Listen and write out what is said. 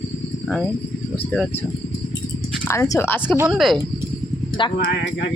আমি বুঝতে পারছো? আনছো আজকে বুনবে?